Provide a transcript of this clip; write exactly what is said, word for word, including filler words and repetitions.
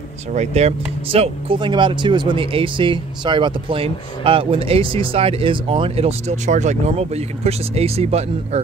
So right there. So cool thing about it too is when the A C, sorry about the plane, uh, when the A C side is on, it'll still charge like normal, but you can push this A C button or